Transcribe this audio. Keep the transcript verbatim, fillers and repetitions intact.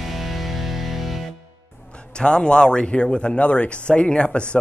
Tom Lowry here with another exciting episode.